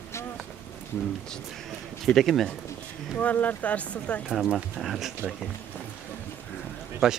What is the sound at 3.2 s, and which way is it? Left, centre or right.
Speech, left.